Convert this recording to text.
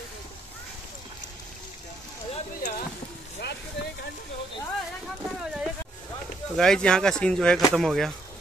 तो गाइस यहाँ का सीन जो है ख़त्म हो गया।